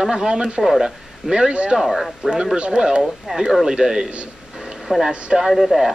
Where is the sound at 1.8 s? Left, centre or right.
Centre.